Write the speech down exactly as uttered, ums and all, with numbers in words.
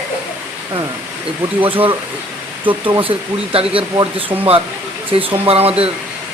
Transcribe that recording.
হ্যাঁ, এই প্রতি বছর চৈত্র মাসের কুড়ি তারিখের পর যে সোমবার, সেই সোমবার আমাদের।